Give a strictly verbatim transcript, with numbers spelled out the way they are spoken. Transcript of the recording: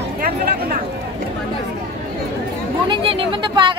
குனிஞ்சு நிமிந்து பாக்க.